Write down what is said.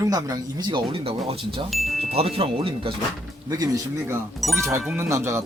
남이랑 이미지가 어울린다고요? 아 진짜? 저 바베큐랑 어울립니까 지금? 느낌 있습니까? 고기 잘 굽는 남자가.